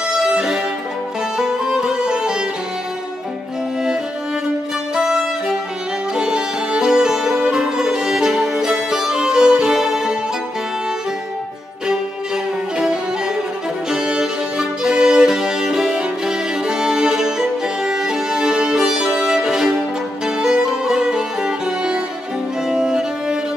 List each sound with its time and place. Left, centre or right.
0.1 s music: centre
4.9 s violin: centre
6.1 s music: centre
13.8 s music: centre